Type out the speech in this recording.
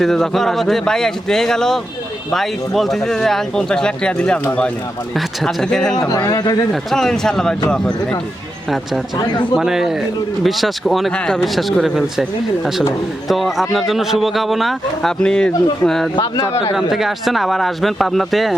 যখন আসবে। পরবর্তী ভাই এসে দেখে গেল, ভাই বলতেছে যে এখন 50 লাখ টাকা দিলে আপনার ভয় নেই। আচ্ছা। আপনি কেনেন তো মাল। এখন ইনশাল্লাহ ভাই দোয়া করেন এটি। আচ্ছা আচ্ছা, মানে বিশ্বাস অনেকটা বিশ্বাস করে ফেলছে আসলে। তো আপনার জন্য শুভকামনা। আপনি চট্টগ্রাম থেকে আসছেন, আবার আসবেন পাবনাতে।